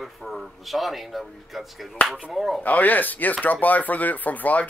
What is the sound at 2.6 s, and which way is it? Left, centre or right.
Speech, left.